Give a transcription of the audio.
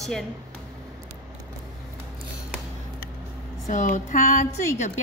签。So 它这个。